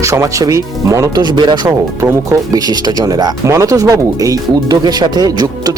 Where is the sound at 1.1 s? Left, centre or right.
Right.